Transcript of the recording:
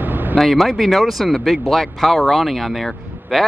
Now you might be noticing the big black power awning on there. That